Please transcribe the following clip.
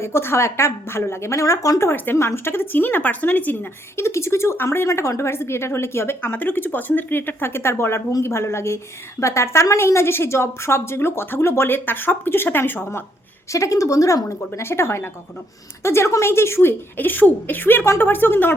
কোথাও একটা ভালো লাগে, মানে ওনার কন্ট্রোভার্সি, আমি মানুষটাকে তো চিনি না, পার্সোনালি চিনি না, কিন্তু কিছু কিছু আমরা যেমন একটা কন্ট্রোভার্সি ক্রিয়েটার হলে কী হবে, আমাদেরও কিছু পছন্দের ক্রিয়েটার থাকে, তার বলার ভঙ্গি ভালো লাগে, বা তার মানে এই নয় যে সে সব যেগুলো কথাগুলো বলে তার সব কিছুর সাথে আমি সহমত, সেটা কিন্তু বন্ধুরা মনে করবে না, সেটা হয় না কখনো। তো যেরকম এই যে শুয়ে, এই যে এই শুয়ের কন্ট্রোভার্সিও কিন্তু আমার।